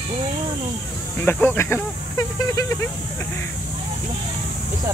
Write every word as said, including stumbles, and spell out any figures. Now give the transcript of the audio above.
Oo nga no. Dako kayo. Isa.